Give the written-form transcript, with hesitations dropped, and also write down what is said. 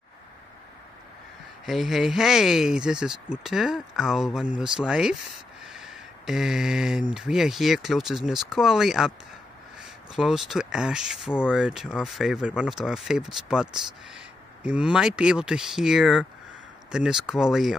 Hey, hey, hey, this is Ute, Owl One with Life, and we are here close to Nisqually, up close to Ashford, our favorite, one of our favorite spots. You might be able to hear the Nisqually.